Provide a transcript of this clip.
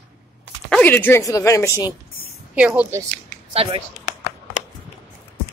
I'm gonna get a drink for the vending machine. Here, hold this. Sideways.